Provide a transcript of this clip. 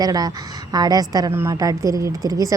అక్కడ ఆడేస్తారనమాట, అటు తిరిగి ఇటు తిరిగి. సో.